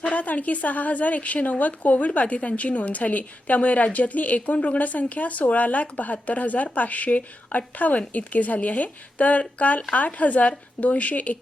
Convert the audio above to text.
देशभरात आणखी 6190 कोविड बाधितांची नोंद झाली. त्यामुळे राज्यातली एकूण रुग्णसंख्या 16,72,558 इतकी झाली आहे. तर काल 8200.